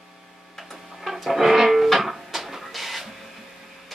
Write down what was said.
(no speech)